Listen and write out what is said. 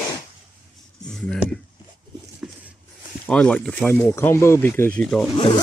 And then I like the Flymo combo because you got